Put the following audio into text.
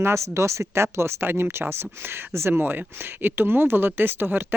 У нас досить тепло останнім часом зимою. І тому волотисту гортензію.